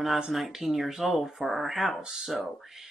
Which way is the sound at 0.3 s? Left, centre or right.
Centre.